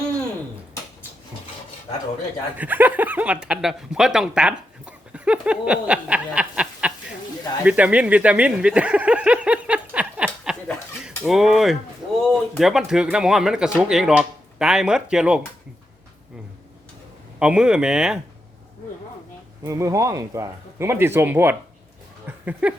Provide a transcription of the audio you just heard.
ตัดออกเด้ออาจารย์ มาตัดดอกบ่ต้องตัด โอ้ยเนี่ยเสียดาย วิตามิน วิตามิน วิตา เสียดาย โอ้ย โอ้ย เดี๋ยวมันถึกน้ำฮ้อนมันก็สุกเองดอก ตายหมดเชื้อโรค เอามือแหม มือห้องแม่ มือห้องตัว คือมันสิส้มโพด